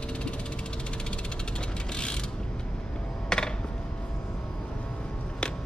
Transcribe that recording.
(no speech)